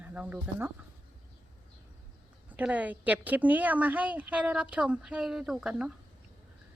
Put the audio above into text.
ลองดูกันเนาะ ก็เลยเก็บคลิปนี้เอามาให้ได้รับชมให้ได้ดูกันเนาะ